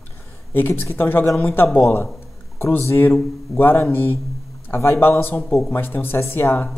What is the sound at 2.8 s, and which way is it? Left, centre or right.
Speech, left.